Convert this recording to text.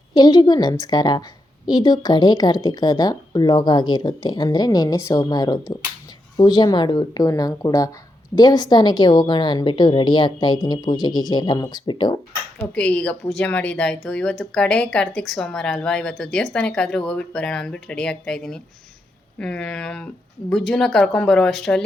ಎಲ್ರಿಗೂ ನಮಸ್ಕಾರ. ಇದು ಕಡೆ ಕಾರ್ತಿಕದ ವ್ಲಾಗ್ ಆಗಿರುತ್ತೆ. ಅಂದರೆ ನಿನ್ನೆ ಸೋಮವಾರದ್ದು ಪೂಜೆ ಮಾಡಿಬಿಟ್ಟು ನಾನು ಕೂಡ ದೇವಸ್ಥಾನಕ್ಕೆ ಹೋಗೋಣ ಅಂದ್ಬಿಟ್ಟು ರೆಡಿ ಆಗ್ತಾಯಿದ್ದೀನಿ. ಪೂಜೆ ಗೀಜೆ ಎಲ್ಲ ಮುಗಿಸ್ಬಿಟ್ಟು. ಓಕೆ, ಈಗ ಪೂಜೆ ಮಾಡಿದ್ದಾಯಿತು. ಇವತ್ತು ಕಡೆ ಕಾರ್ತಿಕ್ ಸೋಮವಾರ ಅಲ್ವಾ, ಇವತ್ತು ದೇವಸ್ಥಾನಕ್ಕಾದರೂ ಹೋಗ್ಬಿಟ್ಟು ಬರೋಣ ಅಂದ್ಬಿಟ್ಟು ರೆಡಿ ಆಗ್ತಾಯಿದ್ದೀನಿ. ಬುಜ್ಜುನ ಕರ್ಕೊಂಬರೋ ಅಷ್ಟರಲ್ಲಿ.